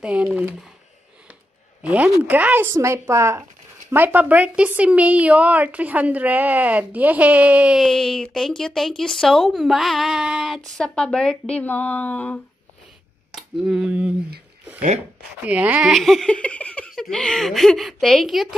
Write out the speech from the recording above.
10. Ayan guys, may pa-birthday si Mayor, 300. Yay! Thank you so much sa pa-birthday mo. Eh? Yeah. Thank you.